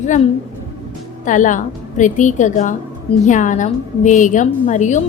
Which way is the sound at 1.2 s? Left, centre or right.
Left.